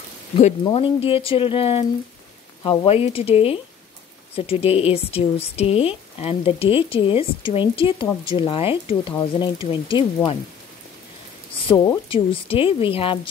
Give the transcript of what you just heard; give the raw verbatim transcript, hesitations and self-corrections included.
Good morning, dear children. How are you today? So today is Tuesday and the date is twentieth of July two thousand twenty-one. So Tuesday we have